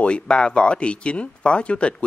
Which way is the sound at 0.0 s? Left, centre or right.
Centre.